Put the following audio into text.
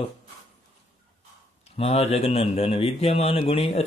મહાજગનંદન વિદ્યમાન ગુણી.